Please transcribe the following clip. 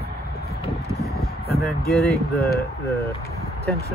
And then getting the tension.